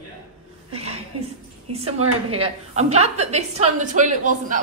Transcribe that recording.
Okay, he's somewhere over here. I'm glad that this time the toilet wasn't that